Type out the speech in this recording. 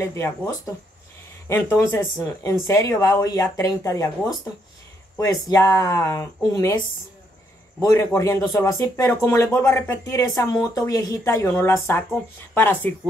De agosto. Entonces, en serio, va hoy ya 30 de agosto. Pues ya un mes voy recorriendo solo así. Pero como les vuelvo a repetir, esa moto viejita yo no la saco para circular.